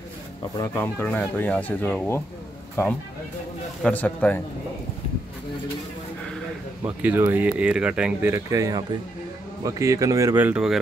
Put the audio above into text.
अपना काम करना है तो यहाँ से जो है वो काम कर सकता है। बाकी जो है ये एयर का टैंक दे रखा है यहाँ पे। बाकी ये कन्वेयर बेल्ट वगैरह।